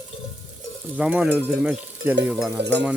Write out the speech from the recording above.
Zaman öldürmek geliyor bana. Zaman.